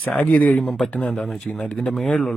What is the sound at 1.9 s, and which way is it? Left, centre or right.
Speech, centre.